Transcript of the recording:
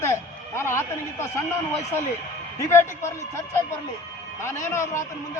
ನಾನು ಆತನಿಗಿಂತ ಸಣ್ಣವನ ವಯಸ್ಸಲ್ಲಿ ಡಿಬೇಟಿಗೆ ಬರಲಿ, ಚರ್ಚೆಗೆ ಬರಲಿ, ನಾನೇನಾದ್ರೂ ಆತನ ಮುಂದೆ.